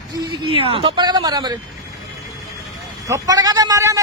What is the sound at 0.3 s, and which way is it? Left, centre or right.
Speech, centre.